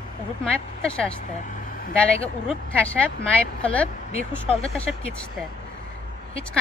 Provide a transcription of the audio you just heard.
Urib mayib qilib tashlashdi. Dalaga urib tashlab, mayib qilib, behush holda tashlab ketishdi. Hech.